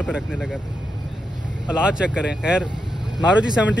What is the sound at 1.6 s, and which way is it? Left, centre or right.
Speech, centre.